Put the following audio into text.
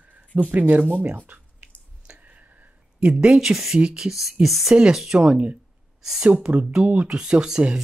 no primeiro momento. Identifique e selecione seu produto, seu serviço.